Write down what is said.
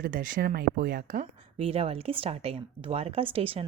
దర్శనం అయిపోయాక వీరావల్కి స్టార్ట్ అయ్యాం. ద్వారకా స్టేషన్.